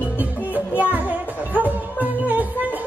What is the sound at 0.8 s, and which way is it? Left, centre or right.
Music, right.